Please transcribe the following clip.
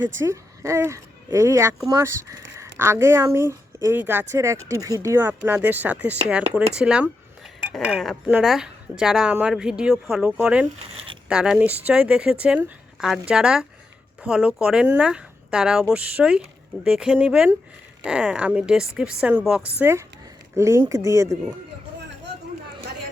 দেখেছি। হ্যাঁ, এই এক মাস আগে আমি এই গাছের একটি ভিডিও আপনাদের সাথে শেয়ার করেছিলাম। হ্যাঁ, আপনারা যারা আমার ভিডিও ফলো করেন তারা নিশ্চয় দেখেছেন, আর যারা ফলো করেন না তারা অবশ্যই দেখে নেবেন। হ্যাঁ, আমি ডেসক্রিপশান বক্সে লিংক দিয়ে দেব।